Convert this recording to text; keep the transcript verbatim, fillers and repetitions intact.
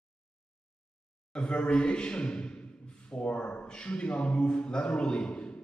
A variation for shooting on the move laterally.